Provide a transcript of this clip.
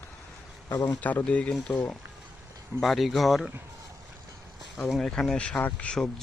এবং চারদিকে কিন্তু বাড়িঘর এবং এখানে শাক সবজি।